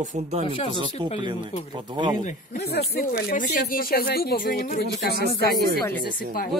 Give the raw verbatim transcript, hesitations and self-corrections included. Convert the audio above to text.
Фундамента затоплены, подвал. Мы засыпали. Мы сейчас Последние сейчас дубовые вот вроде там остались, они засыпали.